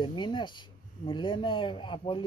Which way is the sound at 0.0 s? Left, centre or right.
Centre.